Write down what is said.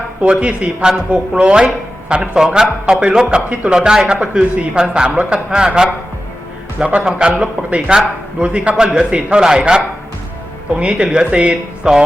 ตัวที่ 4,632 ครับ เอาไปลบกับที่ตัวเราได้ครับก็คือ 4,395 ครับ เราก็ทำการลบปกติครับ ดูสิครับว่าเหลือเศษเท่าไหร่ครับ ตรงนี้จะเหลือเศษ